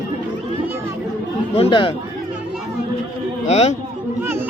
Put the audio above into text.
কোনটা? হ্যাঁ।